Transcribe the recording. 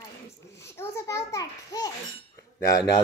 It was about that kid. Now.